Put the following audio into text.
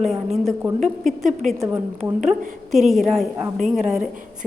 அணிந்து கொண்டு பித்து பிடித்தவன் போன்று திரிகிறாய் அப்படிங்கிறாரு.